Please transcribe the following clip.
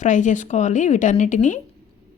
Fry చేసుకోవాలి వీటన్నిటిని.